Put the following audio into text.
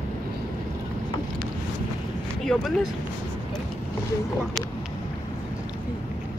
You open this?